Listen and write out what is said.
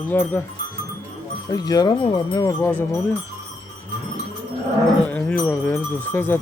Bunlar da yara mı var ne var bazen oluyor. Bunlar da emiyorlar değerli dostlar. Zaten.